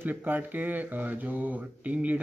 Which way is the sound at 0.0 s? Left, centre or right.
Right.